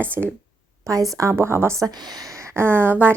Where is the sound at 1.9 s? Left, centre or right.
Right.